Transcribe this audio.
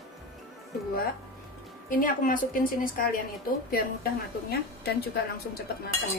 Dua. Ini aku masukin sini sekalian itu biar mudah ngaturnya dan juga langsung cepat matang.